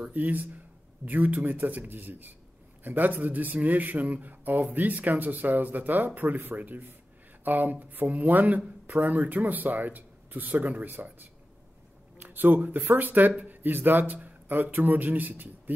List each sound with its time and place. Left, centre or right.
0.1 s speech: right